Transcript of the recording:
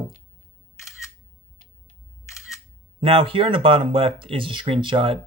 Now here in the bottom left is a screenshot.